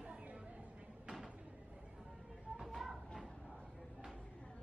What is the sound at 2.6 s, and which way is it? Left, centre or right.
Music, centre.